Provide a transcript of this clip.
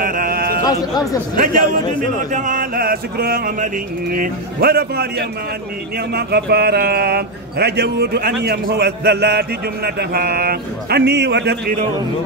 رجوت منه تعالى شكر عملي ورفع اليوم عني نعم غفارا. رجوت أن يمحو الذلات جملتها عني وتفقرهم.